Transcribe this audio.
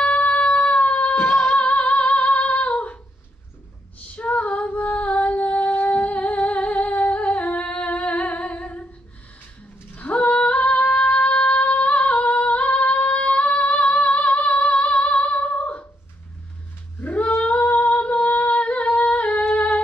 Shavale.